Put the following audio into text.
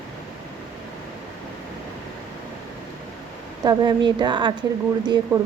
তবে আমি এটা আখের গুড় দিয়ে করব।